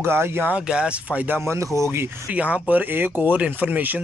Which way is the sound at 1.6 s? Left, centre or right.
Right.